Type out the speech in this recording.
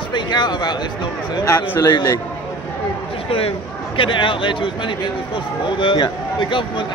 Speak out about this nonsense. Absolutely. We're just going to get it out there to as many people as possible that the government